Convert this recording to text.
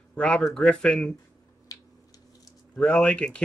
Robert Griffin relic and